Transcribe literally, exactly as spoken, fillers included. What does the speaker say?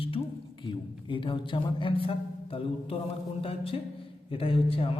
To Q. এটা হচ্ছে আমার অ্যান্সার। তাহলে উত্তর আমার কোনটা হচ্ছে? এটাই হচ্ছে আমার।